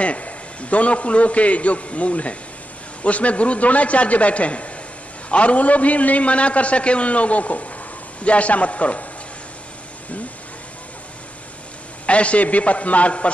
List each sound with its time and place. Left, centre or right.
0.0 s a man's voice: left
12.1 s a man's voice: left